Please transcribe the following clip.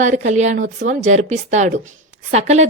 కళ్యాణోత్సవం జరిపిస్తాడు. సకల